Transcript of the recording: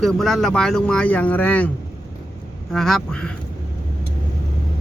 ขื่อนอุบลรัตน์ระบายลงมาอย่างแรง นะครับ